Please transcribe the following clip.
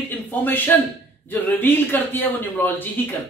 Information जो reveal करती है वो न्यूमरोलॉजी ही करती है।